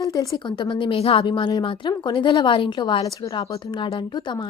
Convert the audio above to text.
తెలిసి కొంతమంది మెగా అభిమానులు మాత్రం కొణిదెల వారింట్లో వారసుడు రాబోతున్నాడంటూ తమ